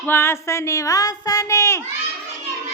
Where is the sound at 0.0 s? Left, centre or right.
Left.